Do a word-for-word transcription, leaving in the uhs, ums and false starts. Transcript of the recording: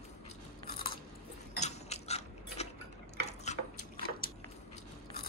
(no speech)